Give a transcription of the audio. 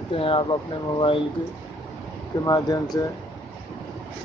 हैं आप अपने मोबाइल के माध्यम से।